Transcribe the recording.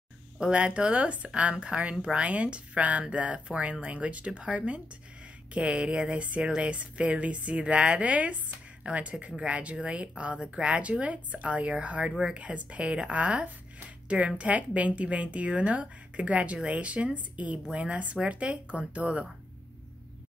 Hola a todos, I'm Karin Bryant from the Foreign Language Department. Quería decirles felicidades. I want to congratulate all the graduates. All your hard work has paid off. Durham Tech 2021, congratulations y buena suerte con todo.